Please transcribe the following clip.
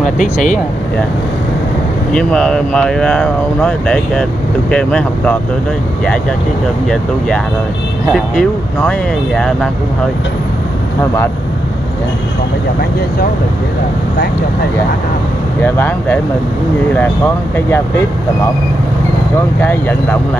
Là tiến sĩ mà. Dạ. Nhưng mà mời ra ông nói để tôi kêu mấy học trò tôi nói dạy cho chứ bây giờ tôi già rồi, sức yếu nói dạ năng cũng hơi hơi mệt. Dạ. Còn bây giờ bán vé số thì chỉ là bán cho thay giả. Dạ, bán để mình cũng như là có cái giao tiếp là một, có cái vận động là.